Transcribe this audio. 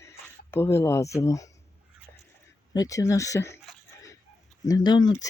Повилазило. Речі, наше недавно.